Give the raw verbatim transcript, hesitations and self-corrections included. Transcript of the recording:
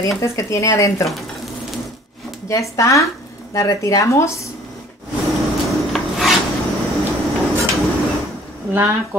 Ingredientes que tiene adentro. Ya está, la retiramos. La